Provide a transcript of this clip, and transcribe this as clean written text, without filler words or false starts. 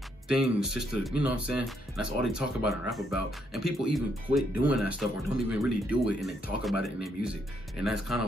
things just to, you know what I'm saying? And that's all they talk about and rap about. And people even quit doing that stuff or don't even really do it, and they talk about it in their music. And that's kind of